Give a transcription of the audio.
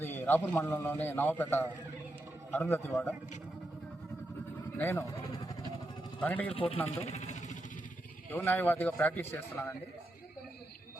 రాపూర్ మండలంలోని నవాపేట అరుంధతివాడ. నేను వెంకటగిరి కోర్టు నందు యువ న్యాయవాదిగా ప్రాక్టీస్ చేస్తున్నానండి.